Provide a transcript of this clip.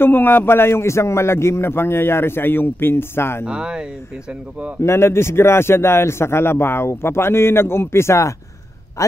Ito mo nga pala yung isang malagim na pangyayari sa iyong pinsan. Ay, yung pinsan ko po. Na nadisgrasya dahil sa kalabaw. Papaano yung nag-umpisa?